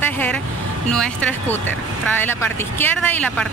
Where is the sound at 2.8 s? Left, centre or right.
Centre.